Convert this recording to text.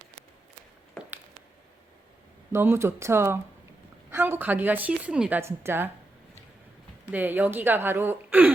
너무 좋죠. 한국 가기가 싫습니다, 진짜. 네, 여기가 바로.